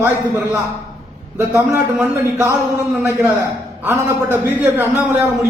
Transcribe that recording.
வாய்த்து வரலாம். இந்த தமிழ்நாட்டு மண்ணை நீ கால் ஊனம்னு நினைக்கிறாத. ஆனப்பட்ட பிஜேபி அண்ணாமலையால முடியும்.